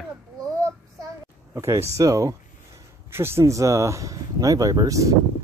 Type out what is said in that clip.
Okay, so Tristan's Night Vipers.